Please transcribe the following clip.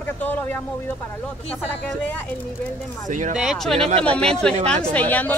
Porque todo lo había movido para el otro, o sea, para que vea el nivel de maldad. De hecho, en este momento están sellando.